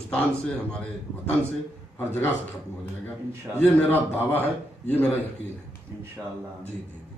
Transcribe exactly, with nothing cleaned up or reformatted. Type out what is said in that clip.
हिंदुस्तान से, हमारे वतन से, हर जगह से ख़त्म हो जाएगा। ये मेरा दावा है, ये मेरा यकीन है। इंशाअल्लाह। जी जी।